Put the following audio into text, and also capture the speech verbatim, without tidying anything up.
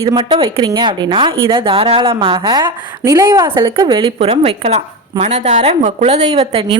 இது மட்டும் வைக்கிறீங்க அப்படின்னா இதை தாராளமாக நிலைவாசலுக்கு வெளிப்புறம் வைக்கலாம். மனதார உங்கள் குலதெய்வத்தை.